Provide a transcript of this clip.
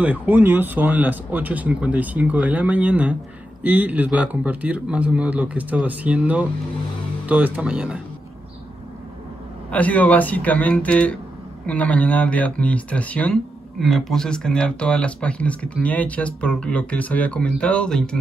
De junio, son las 8:55 de la mañana y les voy a compartir más o menos lo que he estado haciendo toda esta mañana. Ha sido básicamente una mañana de administración. Me puse a escanear todas las páginas que tenía hechas por lo que les había comentado de intentar.